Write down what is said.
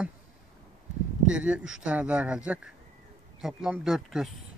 Geriye 3 tane daha kalacak. Toplam 4 göz.